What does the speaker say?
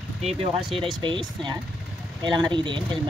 If you can see the space, ayan. Kailangan natin idiin kasi.